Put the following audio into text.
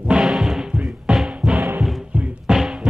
1, 2, 3, 1, 2, 3.